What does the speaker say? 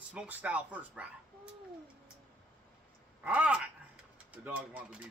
Smoke style first, bruh. Alright. The dog wants to be.